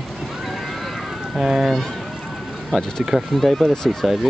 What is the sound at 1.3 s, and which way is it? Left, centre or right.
Speech, centre.